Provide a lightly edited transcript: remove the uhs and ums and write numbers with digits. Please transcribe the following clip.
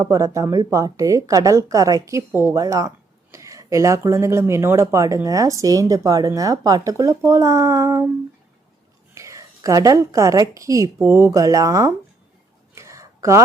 போகிற தமிழ் பாட்டு கடற்கரைக்கு போகலாம். எல்லா குழந்தைகளும் என்னோட பாடுங்க, சேர்ந்து பாடுங்க. பாட்டுக்குள்ளே போகலாம். கடல் கரைக்கு போகலாம்.